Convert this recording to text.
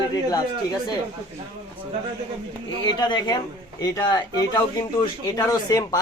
Gloves, ঠিক আছে? এটা দেখেন, এটাও কিন্তু, এটারও সেম।